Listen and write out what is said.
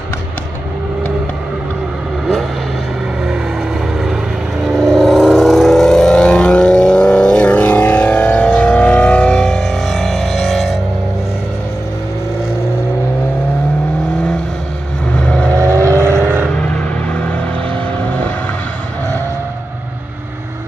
(no speech)